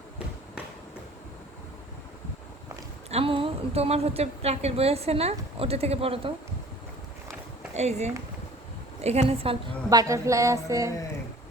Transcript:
আমু, তোমার হচ্ছে ট্রাকের বই আছে না, ওটা থেকে পড়ো তো। এই যে এখানে বাটারফ্লাই আছে।